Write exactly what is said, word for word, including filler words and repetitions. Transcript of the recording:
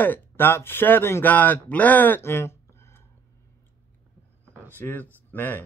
Stop shedding God's blood. And shit, man.